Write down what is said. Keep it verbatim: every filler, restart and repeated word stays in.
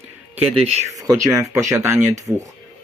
Kiedyś wchodziłem w posiadanie dwóch.